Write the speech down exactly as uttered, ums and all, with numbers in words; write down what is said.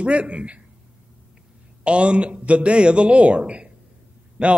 Written on the day of the Lord. Now,